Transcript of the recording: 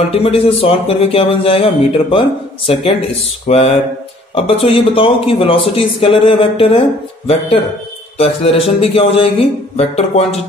Ultimately इसे solve करके क्या बन जाएगा, मीटर पर सेकेंड स्क्वायर। अब बच्चों ये बताओ कि वेलोसिटी स्केलर है वेक्टर है? वेक्टर, तो एक्सेलरेशन भी क्या हो जाएगी, वेक्टर क्वांटिटी।